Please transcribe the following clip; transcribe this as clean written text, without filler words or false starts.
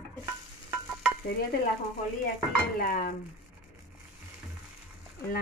Se vierte la ajonjolí aquí en la